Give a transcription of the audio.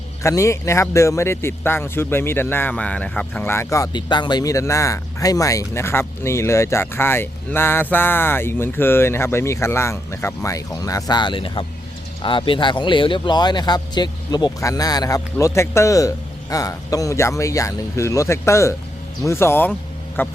คันนี้นะครับเดิมไม่ได้ติดตั้งชุดใบมีดด้านหน้ามานะครับ ทางร้านก็ติดตั้งใบมีดด้านหน้าให้ใหม่นะครับ นี่เลยจากค่ายนาซาอีกเหมือนเคยนะครับใบมีดคันล่างนะครับใหม่ของนาซาเลยนะครับ เปลี่ยนถ่ายของเหลวเรียบร้อยนะครับ เช็คระบบคันหน้านะครับรถแทรกเตอร์ ต้องย้ำไว้อีกอย่างหนึ่งคือรถแทรกเตอร์มือสองขับ